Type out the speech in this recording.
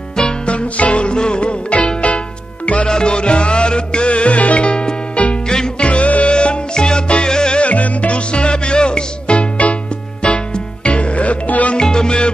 Tan solo para adorarte, qué influencia tienen tus labios, que cuando me